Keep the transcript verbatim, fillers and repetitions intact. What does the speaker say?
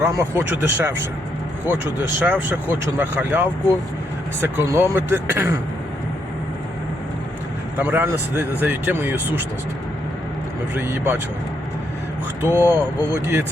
Програма "Хочу дешевше". Хочу дешевше, хочу на халявку, зекономити. Там реально сидить за її темою сущність. Ми вже її бачили. Хто володіє.